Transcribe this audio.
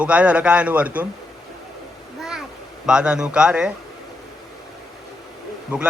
काय झालं? काय आणू वरतून? भात आणू का रे? भूक.